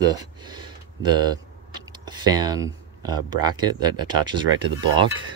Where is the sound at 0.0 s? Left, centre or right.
Centre.